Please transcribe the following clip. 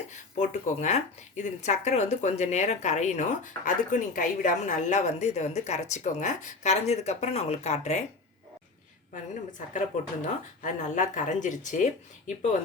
போட்டுக்கோங்க. இது சர்க்கரை வந்து கொஞ்சம் நேரம் கரையணும். அதுக்கும் நீங்கள் கைவிடாமல் நல்லா வந்து இதை வந்து கரைச்சிக்கோங்க. கரைஞ்சதுக்கப்புறம் நான் உங்களுக்கு காட்டுறேன். பாருங்கள், நம்ம சர்க்கரை போட்டிருந்தோம், அது நல்லா கரைஞ்சிருச்சு. இப்போ வந்து.